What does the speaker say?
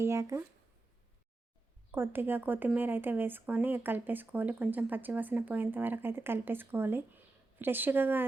అయ్యాక కొద్దిగా కొత్తిమీర అయితే వేసుకొని కలిపేసుకోవాలి. కొంచెం పచ్చివాసన పోయేంత వరకు అయితే కలిపేసుకోవాలి. ఫ్రెష్గా.